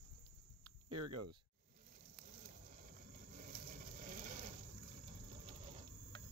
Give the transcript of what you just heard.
Here it goes.